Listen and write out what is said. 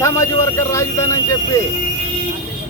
సామాజిక వర్గ రాజధాని అని చెప్పి.